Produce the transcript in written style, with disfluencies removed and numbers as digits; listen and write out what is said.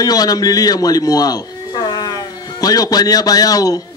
Hiyo wanamlilia mwalimu wao. Kwa hiyo kwa niaba yao.